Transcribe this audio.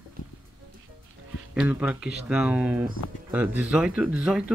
Indo para a questão 18.